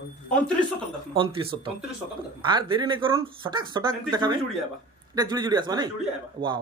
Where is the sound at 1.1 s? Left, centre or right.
Centre.